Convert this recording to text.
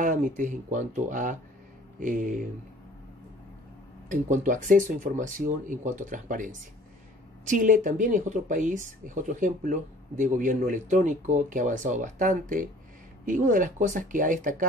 Trámites, en cuanto a acceso a información, en cuanto a transparencia. Chile también es otro país, es otro ejemplo de gobierno electrónico que ha avanzado bastante, y una de las cosas que ha destacado